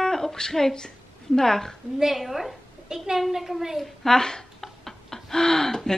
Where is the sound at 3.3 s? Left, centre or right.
Centre.